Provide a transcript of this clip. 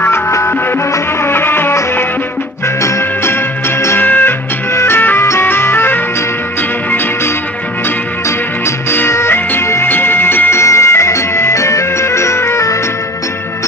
(no speech)